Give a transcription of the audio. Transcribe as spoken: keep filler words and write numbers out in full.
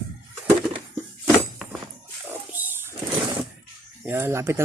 Oops. Yan, lapit na.